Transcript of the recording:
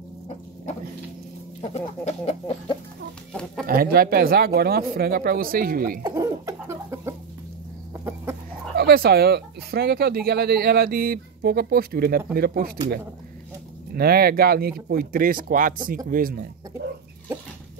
A gente vai pesar agora uma franga para vocês verem. Ó, pessoal, franga que eu digo, ela é de pouca postura, né? Primeira postura. Não é galinha que põe 3, 4, 5 vezes, não.